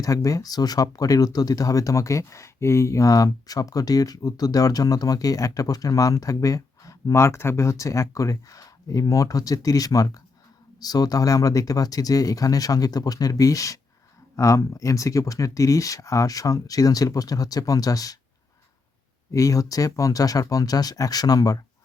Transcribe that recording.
থাকবে। সো সবকটির উত্তর দিতে হবে তোমাকে। এই সবকটির উত্তর দেওয়ার জন্য তোমাকে একটা প্রশ্নের মান থাকবে, মার্ক থাকবে হচ্ছে 1 করে, এই মোট হচ্ছে 30 মার্ক। সো তাহলে আমরা দেখতে পাচ্ছি যে এখানে সংক্ষিপ্ত প্রশ্নের 20, এমসিকিউ প্রশ্নের 30 আর সৃজনশীল প্রশ্নের হচ্ছে 50। এই হচ্ছে 50 আর 50 100 নম্বর।